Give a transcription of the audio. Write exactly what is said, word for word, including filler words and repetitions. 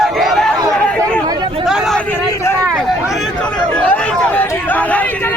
दादागिरी नहीं चलेगी.